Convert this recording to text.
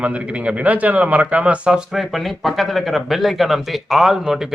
வந்திருக்கிறீங்க அப்படின்னா சேனலை மறக்காம சப்ஸ்கிரைப் பண்ணி பக்கத்துல இருக்கிற பெல் ஐக்கான் அமைத்தி ஆல் நோட்டிஃபிகேஷன்.